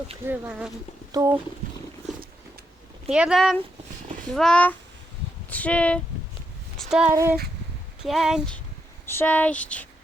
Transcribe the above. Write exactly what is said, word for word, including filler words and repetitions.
Ukrywam. Tu. Jeden, dwa, trzy, cztery, pięć, sześć.